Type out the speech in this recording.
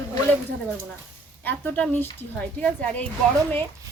বলে বোঝাতে পারবো না, এতটা মিষ্টি হয়, ঠিক আছে? আর এই গরমে।